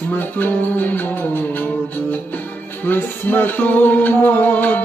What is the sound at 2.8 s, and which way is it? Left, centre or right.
Music, left.